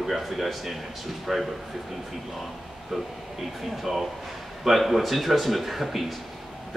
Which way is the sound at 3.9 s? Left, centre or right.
Centre.